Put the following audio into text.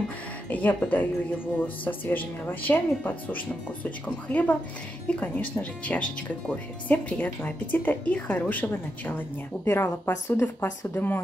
Я подаю его со свежими овощами, подсушенным кусочком хлеба и, конечно же, чашечкой кофе. Всем приятного аппетита и хорошего начала дня. Убирала посуду в посудомоечную.